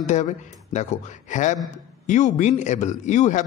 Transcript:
হবে। দেখো, have you been able, you have.